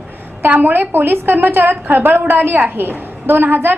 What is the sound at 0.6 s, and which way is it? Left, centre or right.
A woman's voice, right.